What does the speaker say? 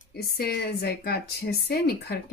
इससे जायका अच्छे से निखर के।